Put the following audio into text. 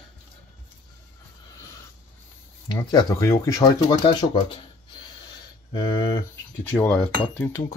Látjátok a jó kis hajtogatásokat? Kicsi olajat pattintunk.